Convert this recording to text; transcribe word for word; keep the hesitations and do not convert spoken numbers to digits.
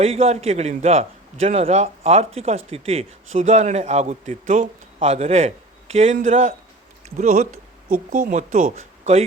ಕೈಗಾರಿಕೆಗಳಿಂದ ಜನರ ಆರ್ಥಿಕ ಸ್ಥಿತಿ ಸುಧಾರಣೆ ಆಗುತ್ತಿತ್ತು. ಆದರೆ ಕೇಂದ್ರ ಬೃಹತ್ ಉಕ್ಕು ಮತ್ತು ಕೈ.